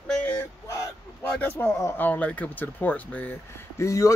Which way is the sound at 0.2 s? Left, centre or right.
Centre.